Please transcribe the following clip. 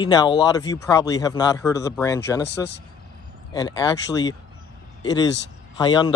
Now, a lot of you probably have not heard of the brand Genesis, and actually it is Hyundai.